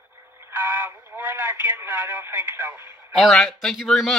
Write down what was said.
We're not getting, I don't think so. All right. Thank you very much.